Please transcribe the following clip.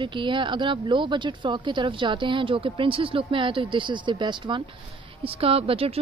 की है। अगर आप low budget frock की तरफ जाते हैं जो कि प्रिंसेस लुक में आए तो this is the best one। इसका बजट जो